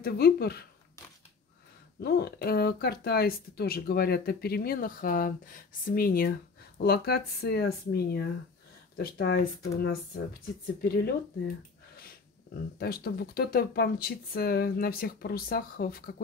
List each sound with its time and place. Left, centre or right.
0.0 s speech: left
2.0 s speech: left
12.7 s speech: left